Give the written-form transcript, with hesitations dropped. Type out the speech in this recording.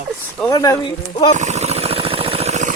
ওখানে আমি।